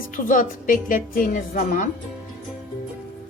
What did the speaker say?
Tuzu atıp beklettiğiniz zaman.